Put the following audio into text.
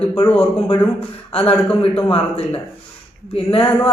ഇപ്പോഴും ഓർക്കുമ്പോഴും ആ നടുക്കം വിട്ടും മാറത്തില്ല. പിന്നെ എന്ന്.